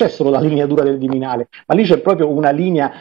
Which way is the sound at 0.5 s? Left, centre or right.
Centre.